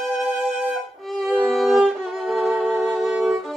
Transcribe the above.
(no speech)